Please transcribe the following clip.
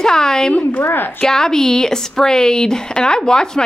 Time brush. Gabby sprayed, and I watched my